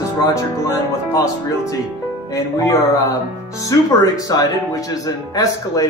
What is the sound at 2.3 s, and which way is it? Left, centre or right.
Speech, centre.